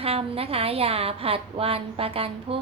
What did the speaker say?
ทำนะคะ อย่าผัดวันประกันพรุ่ง